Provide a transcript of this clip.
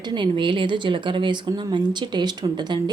నేను వేయలేదు, జీలకర్ర వేసుకున్న మంచి టేస్ట్ ఉంటుందండి.